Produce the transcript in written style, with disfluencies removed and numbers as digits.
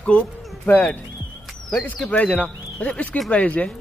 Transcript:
Scoop bed. भाई इसकी price है ना, मतलब इसकी प्राइस है।